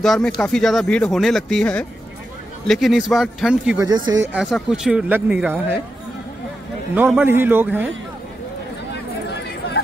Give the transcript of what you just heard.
हरिद्वार में काफ़ी ज़्यादा भीड़ होने लगती है, लेकिन इस बार ठंड की वजह से ऐसा कुछ लग नहीं रहा है, नॉर्मल ही लोग हैं।